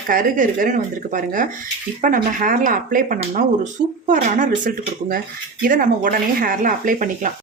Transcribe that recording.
கரு கரு கருன்னு வந்திருக்கு பாருங்க. இப்போ நம்ம ஹேரில் அப்ளை பண்ணோம்னா ஒரு சூப்பரான ரிசல்ட் கொடுக்குங்க. இதை நம்ம உடனே ஹேரில் அப்ளை பண்ணிக்கலாம்.